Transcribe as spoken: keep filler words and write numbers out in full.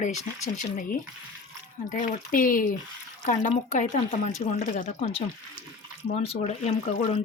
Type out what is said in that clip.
వేసిన చిన్న చిన్నవి. అంటే ఒట్టి కండ ముక్క అయితే అంత మంచిగా ఉండదు కదా, కొంచెం బోన్స్ కూడా ఎముక కూడా.